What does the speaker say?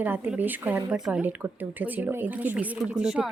রাতে বেশ কয়েকবার টয়লেট করতে উঠেছিল। এদিকে বিস্কুটগুলোতে।